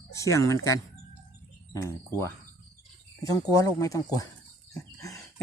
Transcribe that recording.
เชื่องเหมือนกัน กลัว ไม่ต้องกลัวลูกไม่ต้องกลัว